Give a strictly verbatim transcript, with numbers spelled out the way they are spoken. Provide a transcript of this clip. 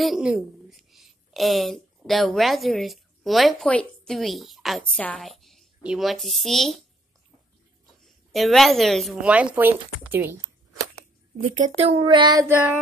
News, and the weather is one point three outside. You want to see? The weather is one point three. Look at the weather.